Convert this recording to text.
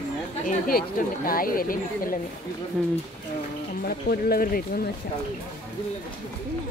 എഴുതി വെച്ചിട്ടുണ്ട് കായ് വിലയും വിൽക്കല്ലെന്ന്. നമ്മളെപ്പോലുള്ളവർ വരുമെന്ന് വെച്ചാൽ.